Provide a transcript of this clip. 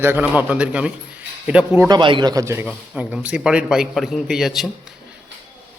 দেখালাম আপনাদেরকে আমি। এটা পুরোটা বাইক রাখার জায়গা, একদম separate bike parking পেয়ে যাচ্ছেন।